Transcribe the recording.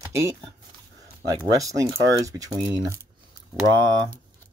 8 like wrestling cards between Raw,